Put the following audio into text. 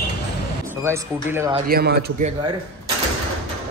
तो भाई स्कूटी लगा दी, हम आ चुके हैं घर।